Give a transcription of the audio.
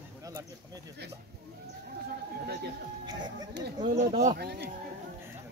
ल, ल, दावा।